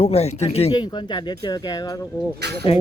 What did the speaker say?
ลุกเลยจริง จริงๆคนจัดเดี๋ยวเจอแกก็โอ้โห โอ้